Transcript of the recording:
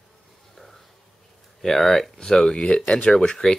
Yeah, alright. So you hit enter, which creates